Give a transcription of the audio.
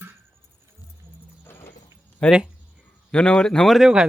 अरे ह्यो नवरदेव काय?